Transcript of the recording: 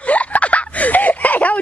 Hey, how